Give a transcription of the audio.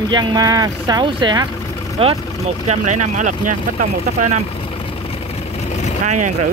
Yanmar 6CH S 105 mã lực nha, bê tông 1 tấc 05, 2.500.